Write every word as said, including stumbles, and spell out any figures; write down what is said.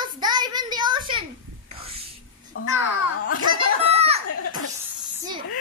Let's dive in the ocean. Ah, cannonball!